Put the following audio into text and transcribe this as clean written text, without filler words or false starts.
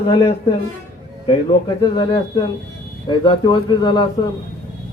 झाले असतील, काही लोकांचे झाले असतील, काही जातीवाद बी झाला असेल.